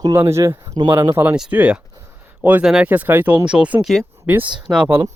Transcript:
Kullanıcı numaranı falan istiyor ya. O yüzden herkes kayıt olmuş olsun ki biz ne yapalım?